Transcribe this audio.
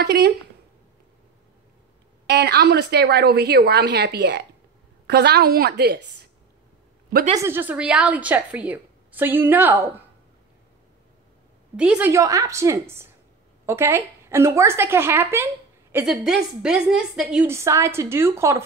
Marketing. And I'm going to stay right over here where I'm happy at, because I don't want this. But this is just a reality check for you. So you know, these are your options, okay? And the worst that could happen is if this business that you decide to do called a